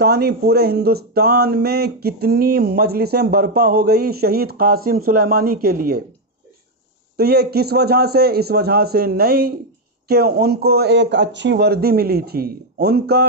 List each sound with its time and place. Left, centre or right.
0.0 s speech: right
7.2 s speech: right